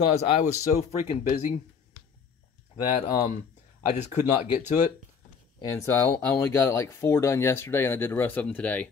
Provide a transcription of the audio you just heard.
Because I was so freaking busy that I just could not get to it. And so I only got like 4 done yesterday, and I did the rest of them today.